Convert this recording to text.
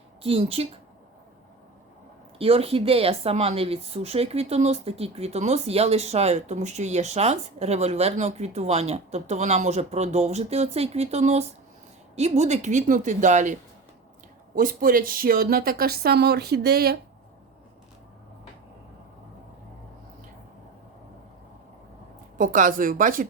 Кінчик. І орхідея сама не відсушує квітонос. Такий квітонос я лишаю, тому що є шанс револьверного квітування. Тобто вона може продовжити оцей квітонос і буде квітнути далі. Ось поряд ще одна така ж сама орхідея. Показую, бачите?